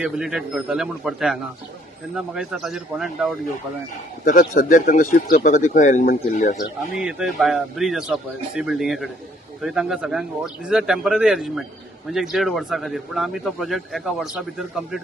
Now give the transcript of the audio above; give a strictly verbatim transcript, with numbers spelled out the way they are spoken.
Rehabilitate करतले म्हूण परते हांगा, तेन्ना म्हाका दिसता ताजेर कोणाक डावट घेवपाक जायना. ताका सद्याक तांकां शिफ्ट करपा खातीर खंय अरेंजमेंट केल्ली आसा? आमी थंय ब्रीज आसा पळय सी बिल्डिंगे कडेन, थंय तांकां सगळ्यांक, this is a temporary arrangement, म्हणजे एक देड वर्सा खातीर, पूण आमी तो प्रोजेक्ट एका वर्सा भितर कंप्लीट.